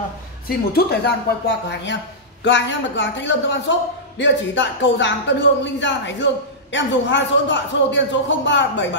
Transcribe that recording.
Xin một chút thời gian quay qua cửa hàng em. Cửa hàng em là cửa hàng Thanh Lâm Japan Shop, địa chỉ tại Cầu Giàng, Tân Hương, Linh Giang, Hải Dương. Em dùng hai số điện thoại, số đầu tiên số 0377.